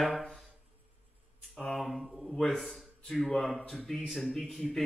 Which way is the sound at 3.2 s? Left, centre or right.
Centre.